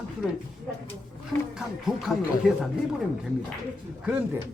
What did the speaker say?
칸수를 한 칸, 두 칸으로 계산해버리면 됩니다. 그런데.